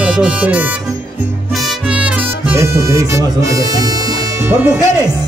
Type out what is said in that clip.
Para todos ustedes. Esto que dice más o menos así. Por mujeres.